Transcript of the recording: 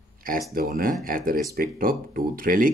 As the honor, as the respect of tooth relic.